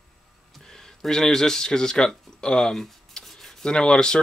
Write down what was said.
The reason I use this is because it's got doesn't have a lot of surface.